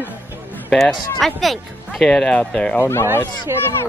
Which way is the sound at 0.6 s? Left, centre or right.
Centre.